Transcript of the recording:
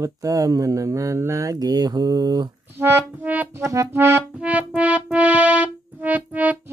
त मनमा लागे हो।